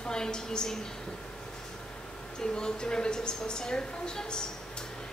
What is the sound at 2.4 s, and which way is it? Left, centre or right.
A woman's voice, left.